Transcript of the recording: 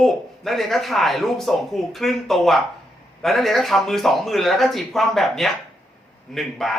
ป นักเรียนก็ถ่ายรูปส่งครูครึ่งตัว แล้วนักเรียนก็ทำมือสองมือแล้วก็จีบคว่ำแบบเนี้ย1 บาท